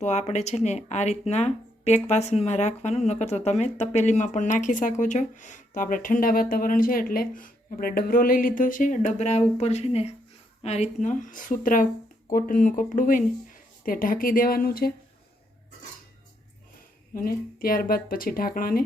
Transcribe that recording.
તો આપણે છે ને આ રીતના પેક વાસણમાં રાખવાનું, નકર તો તમે તપેલીમાં પણ નાખી શકો છો. તો આપણે ઠંડા વાતાવરણ છે એટલે આપણે ડબરો લઈ લીધો છે. ડબરા ઉપર છે ને આ રીતના સૂતરા કોટનનું કપડું હોય ને તે ઢાંકી દેવાનું છે અને ત્યારબાદ પછી ઢાંકણાને.